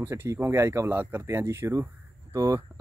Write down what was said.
से ठीक होंगे। आज का व्लॉग करते हैं जी शुरू। तो।